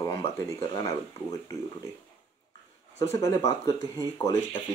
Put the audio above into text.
तमाम बातें नहीं कर रहा, I will prove it to you today. सबसे पहले बात करते हैं ये कॉलेज।